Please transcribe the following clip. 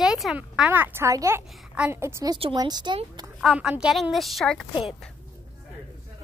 Today I'm at Target and it's Mr. Winston. I'm getting this shark poop.